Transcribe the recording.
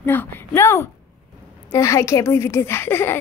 No, no! I can't believe you did that.